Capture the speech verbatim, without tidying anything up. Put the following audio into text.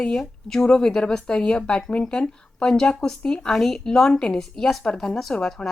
Judo विदर्भस्तरीय, badminton, पंजा कुस्ती आणि लॉन टेनिस या स्पर्धांना सुरुवात होणार.